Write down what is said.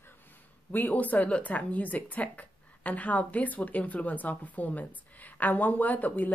We also looked at music tech and how this would influence our performance. And one word that we